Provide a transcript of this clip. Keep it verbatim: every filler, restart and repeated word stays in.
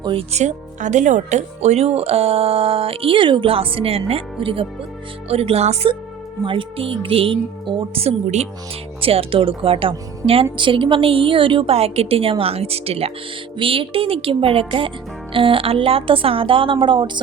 ഒഴിച്ച് അതിലോട്ട് ഒരു ഈ ഒരു ഗ്ലാസ്സിന് തന്നെ ഒരു കപ്പ് ഒരു glass multi grain ഓട്സും കൂടി ചേർത്ത് കൊടുക്കുക കേട്ടോ. ഞാൻ ശരിക്കും പറഞ്ഞാൽ ഈ ഒരു പാക്കറ്റ് ഞാൻ വാങ്ങിച്ചിട്ടില്ല. വീട്ടിൽ നിൽക്കുമ്പോഴൊക്കെ അല്ലാത്ത സാധാ നമ്മുടെ ഓട്സ്.